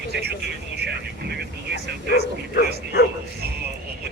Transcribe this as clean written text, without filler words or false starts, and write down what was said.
Ці чотири влучання, вони відбулися десь приблизно в